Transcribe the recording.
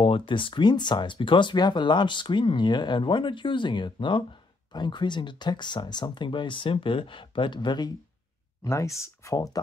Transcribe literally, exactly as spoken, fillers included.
The screen size, because we have a large screen here, and why not using it, no? By increasing the text size, something very simple, but very nice for the